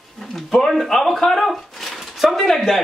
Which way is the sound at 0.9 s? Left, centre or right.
Centre.